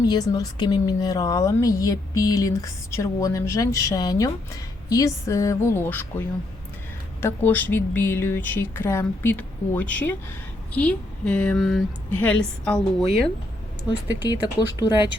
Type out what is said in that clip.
Є з морськими мінералами, є пілінг з червоним женьшенем і з волошкою. Також відбілюючий крем під очі і гель з алоє. Ось такий також Туреччина.